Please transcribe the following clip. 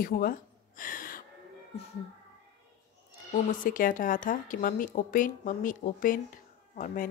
हुआ। वो मुझसे कह रहा था कि mummy open, mummy open, और मैंने।